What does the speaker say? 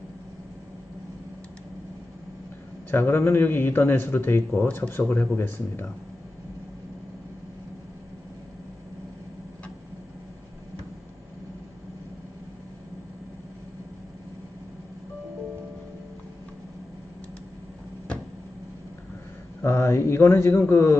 자, 그러면 여기 이더넷으로 돼 있고 접속을 해 보겠습니다. 아, 이거는 지금 그